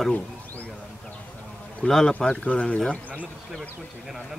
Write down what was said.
కులాల ప్రాతిపదిక మీద.